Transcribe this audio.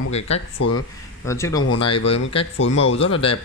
Một cái cách phối chiếc đồng hồ này với một cách phối màu rất là đẹp.